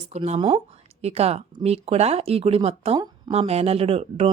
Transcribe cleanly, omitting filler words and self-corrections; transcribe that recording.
చేసుకున్నాము. ఇక మీకు కూడా ఈ గుడి మొత్తం మా మేనల్లుడు డ్రోన్.